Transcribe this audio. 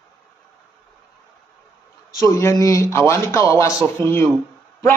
So ìyẹn ni àwa ní káwa wá sọ fún yín o.